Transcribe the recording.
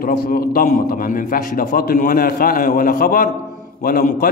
رفعه الضمة. طبعا ما ينفعش لا فاطن ولا خبر ولا مقدم.